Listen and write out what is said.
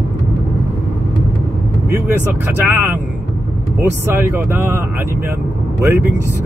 미국에서 가장 못 살거나 아니면 웰빙 지수가